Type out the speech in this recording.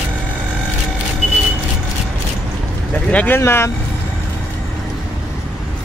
Jacqueline ma'am.